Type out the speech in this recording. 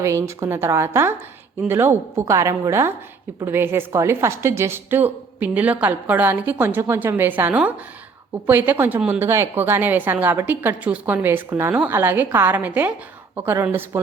వేయించుకున్న తర్వాత ఇందులో ఉప్పు కారం కూడా ఇప్పుడు వేసేసుకోవాలి. ఫస్ట్ జస్ట్ పిండిలో కలుపుకోవడానికి కొంచెం కొంచెం వేసాను. ఉప్పు అయితే కొంచెం ముందుగా ఎక్కువగానే వేసాను కాబట్టి ఇక్కడ చూసుకొని వేసుకున్నాను. అలాగే కారం అయితే ఒక 2 స్పూన్లు.